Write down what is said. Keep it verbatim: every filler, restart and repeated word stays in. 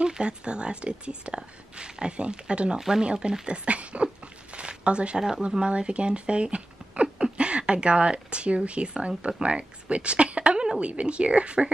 Think that's the last ITZY stuff, I think. I don't know. Let me open up this. Also, shout out Love of My Life again, Faye. I got two Heeseung bookmarks, which I'm gonna leave in here for her.